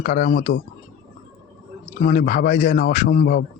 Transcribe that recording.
করার মতো, মানে ভাবাই যায় না, অসম্ভব।